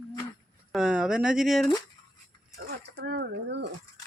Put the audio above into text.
അതെന്നാ ചിരിയായിരുന്നു? പച്ചക്കറികളുണ്ട്.